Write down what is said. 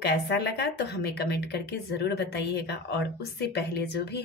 कैसा लगा तो हमें कमेंट करके ज़रूर बताइएगा। और उससे पहले जो भी।